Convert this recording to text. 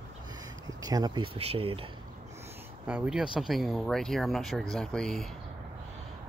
A canopy for shade. We do have something right here. I'm not sure exactly.